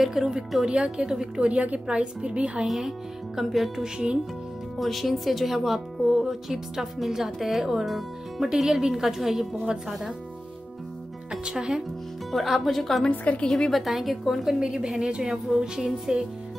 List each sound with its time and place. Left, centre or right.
0.0 s a woman's voice: centre
0.7 s a woman's voice: right
1.5 s a woman's voice: right
2.6 s a woman's voice: centre
3.8 s a woman's voice: right
4.7 s a woman's voice: centre
11.5 s a woman's voice: centre
12.3 s speech: centre
13.1 s a woman's voice: left
13.7 s speech: centre
14.6 s a woman's voice: centre
15.2 s a woman's voice: centre